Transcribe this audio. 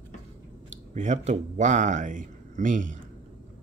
We have the Y, mean.